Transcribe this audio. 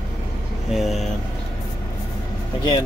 And again,